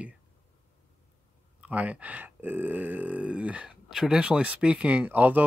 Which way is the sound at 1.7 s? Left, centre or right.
Right.